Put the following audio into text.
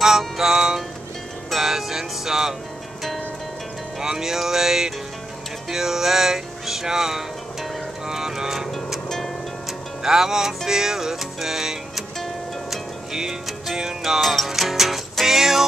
Welcome, presence of formulated manipulation. Oh no, I won't feel a thing. You do not feel.